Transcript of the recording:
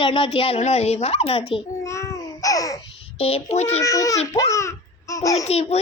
નથી, હાલો, નથી, નથી. એ પૂછી પૂછી પૂછી.